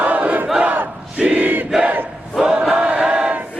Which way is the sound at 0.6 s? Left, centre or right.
Right.